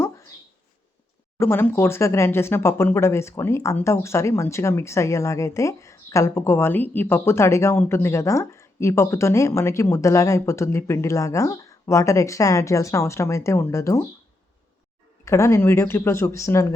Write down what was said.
ఇప్పుడు మనం కోర్స్గా గ్రైండ్ చేసిన పప్పును కూడా వేసుకొని అంతా ఒకసారి మంచిగా మిక్స్ అయ్యేలాగైతే కలుపుకోవాలి. ఈ పప్పు తడిగా ఉంటుంది కదా, ఈ పప్పుతోనే మనకి ముద్దలాగా అయిపోతుంది, పిండిలాగా. Water extra add చేయాల్సిన అవసరం అయితే ఉండదు. ఇక్కడ నేను వీడియో క్లిప్లో చూపిస్తున్నాను.